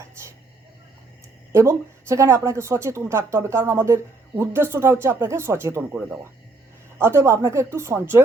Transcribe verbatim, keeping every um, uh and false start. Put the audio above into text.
এবং সেখানে আপনাকে সচেতন থাকতে হবে, কারণ আমাদের উদ্দেশ্যটা হচ্ছে আপনাকে সচেতন করে দেওয়া। অতএব আপনাকে একটু সঞ্চয়।